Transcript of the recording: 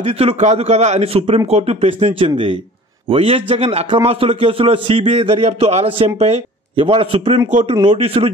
బాధితులు కాదు కదా అని సుప్రీంకోర్టు ప్రశ్నించింది. వైఎస్ జగన్ అక్రమాస్తుల కేసులో సిబిఐ దర్యాప్తు ఆలస్యంపై ఇవాళ సుప్రీంకోర్టు నోటీసులు.